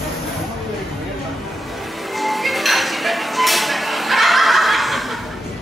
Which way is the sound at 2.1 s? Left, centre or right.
Centre.